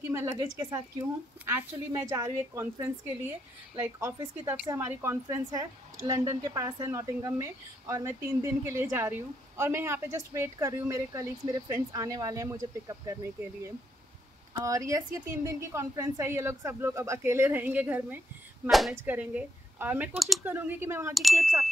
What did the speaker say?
कि मैं लगेज के साथ क्यों हूँ। एक्चुअली मैं जा रही हूँ एक कॉन्फ्रेंस के लिए, लाइक ऑफिस की तरफ से हमारी कॉन्फ्रेंस है, लंदन के पास है, नॉटिंघम में, और मैं 3 दिन के लिए जा रही हूँ। और मैं यहाँ पे जस्ट वेट कर रही हूँ, मेरे कलीग्स, मेरे फ्रेंड्स आने वाले हैं मुझे पिकअप करने के लिए। और यस, ये 3 दिन की कॉन्फ्रेंस है, ये लोग सब लोग अब अकेले रहेंगे घर में, मैनेज करेंगे। और मैं कोशिश करूँगी कि मैं वहाँ की क्लिप्स।